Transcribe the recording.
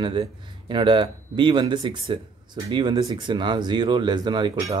என்னது? என்னோட பி வந்து 6. ஸோ பி வந்து 6னா 0 less than or equal to.